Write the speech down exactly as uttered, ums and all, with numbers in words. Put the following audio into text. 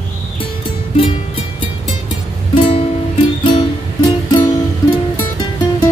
(no speech)